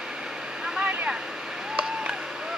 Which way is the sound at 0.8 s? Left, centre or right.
Right.